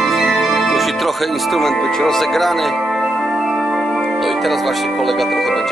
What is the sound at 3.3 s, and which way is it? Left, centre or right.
Music, centre.